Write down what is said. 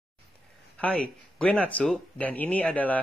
Hai, gue Natsu, dan ini adalah